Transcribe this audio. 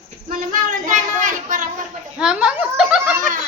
मला मावळण टाइम आली परापर. हा मग.